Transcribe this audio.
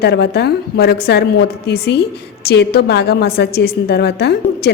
తర్వాత మరొకసారి మూత తీసి చేత్తో బాగా మసాజ్ చేసిన తర్వాత.